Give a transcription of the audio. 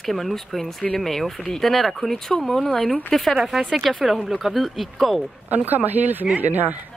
Skal mig nus på hendes lille mave, fordi den er der kun i 2 måneder endnu. Det fatter jeg faktisk ikke. Jeg føler, hun blev gravid i går. Og nu kommer hele familien her.